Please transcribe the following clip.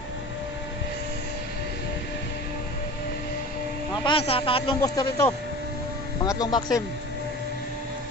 Mga pans, pangatlong booster ito. Pangatlong vaccine.